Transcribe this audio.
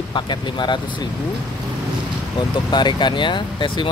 Paket 500.000 untuk tarikannya. Tes.